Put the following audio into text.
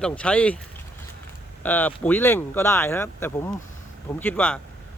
ต้องใช้ ปุ๋ยเร่งก็ได้นะครับแต่ผมคิดว่า